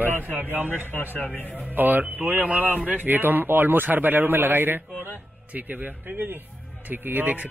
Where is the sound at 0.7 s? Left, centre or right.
Left.